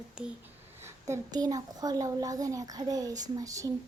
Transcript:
तर ते ना खोलावं लागेल एखाद्या वेळेस मशीन.